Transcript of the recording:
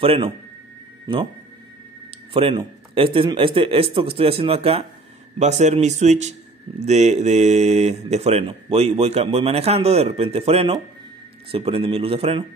Freno, ¿no? Freno. Esto que estoy haciendo acá va a ser mi switch de freno. Voy manejando, de repente freno, se prende mi luz de freno.